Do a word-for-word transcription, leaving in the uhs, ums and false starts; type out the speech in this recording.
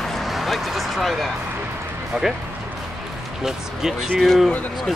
I'd like to just try that. Okay. Let's get you.